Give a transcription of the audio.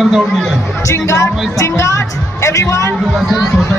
Jingat, Jingat, everyone.